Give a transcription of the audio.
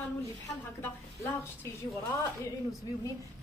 اللي بحال هكذا large، تيجيو رائعين وزويونين.